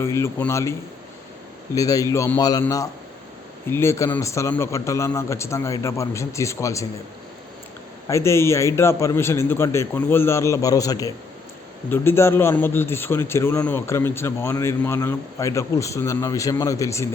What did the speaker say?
ఇల్లు కొనాలి లేదా ఇల్లు అమ్మాలన్నా, ఇల్లు ఎక్కడైనా స్థలంలో కట్టాలన్నా ఖచ్చితంగా హైడ్రా పర్మిషన్ తీసుకోవాల్సిందే. అయితే ఈ హైడ్రా పర్మిషన్ ఎందుకంటే కొనుగోలుదారుల భరోసాకే. దొడ్డిదారులు అనుమతులు తీసుకొని చెరువులను ఆక్రమించిన భవన నిర్మాణాలను హైడ్రా కూలుస్తుందన్న విషయం మనకు తెలిసిందే.